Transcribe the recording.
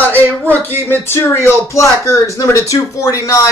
A rookie material placards number to 249.